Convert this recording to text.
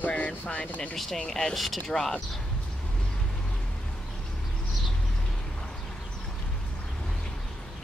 And find an interesting edge to draw.